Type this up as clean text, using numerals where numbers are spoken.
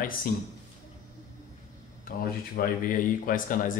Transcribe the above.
sim. Então a gente vai ver aí quais canais.